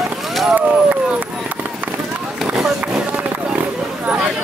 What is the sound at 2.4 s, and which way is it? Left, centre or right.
Run, centre.